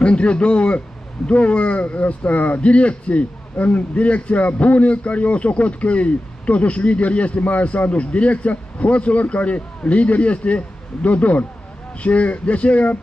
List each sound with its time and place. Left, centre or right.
0.0 s a man's voice: left